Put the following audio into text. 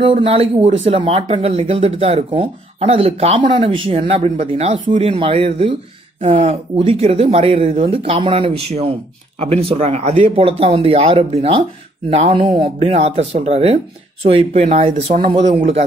ஒரு நாளைக்கு ஒரு சில மாற்றங்கள் நிகழ்ந்துட்டு தான் இருக்கும். ஆனால் அதில் காமனான விஷயம் என்ன அப்படின்னு பார்த்தீங்கன்னா, சூரியன் மறையிறது, உதிக்கிறது, மறையிறது, இது வந்து காமனான விஷயம் அப்படின்னு சொல்கிறாங்க. அதே போல தான் வந்து யார் அப்படின்னா நானும் அப்படின்னு ஆத்தர் சொல்கிறாரு. ஸோ இப்போ நான் இது சொன்னும்போது உங்களுக்கு